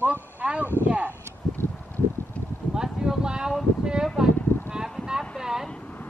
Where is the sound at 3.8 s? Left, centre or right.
Centre.